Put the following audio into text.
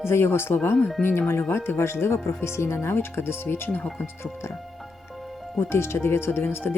За його словами, вміння малювати – важлива професійна навичка досвідченого конструктора. У 1999